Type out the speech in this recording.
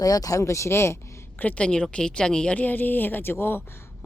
다용도실에. 그랬더니 이렇게 잎장이 여리여리 해가지고.